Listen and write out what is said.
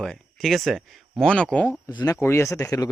হয়, ঠিক আছে? মই নকওঁ, যোনে কৰি আছে তেখেতলোকে।